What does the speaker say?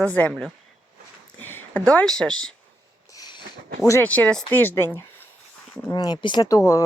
Землю. Дальше ж, уже через тиждень, після того,